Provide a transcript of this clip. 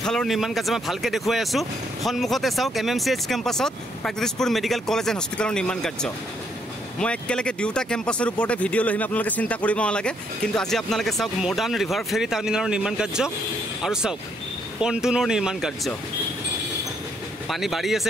ফালৰ নিৰ্মাণ কাৰ্য মই ভালকৈ দেখুৱাই আছোঁ। সন্মুখতে চাওক MMCH কেম্পাছত Pragjyotishpur medical college and হস্পিটেলৰ নিৰ্মাণ কাৰ্য। মই একেলগে দুয়োটা কেম্পাছৰ ওপৰতে ভিডিঅ' লৈ আহিম, আপোনালোকে চিন্তা কৰিব নালাগে। কিন্তু আজি আপোনালোকে চাওক modern river ferry টাৰ্মিনেলৰ নিৰ্মাণ কাৰ্য আৰু চাওক পণ্টুনৰ নিৰ্মাণ কাৰ্য। পানী বাঢ়ি আছে।